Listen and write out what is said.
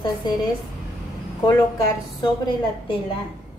Hacer es colocar sobre la tela.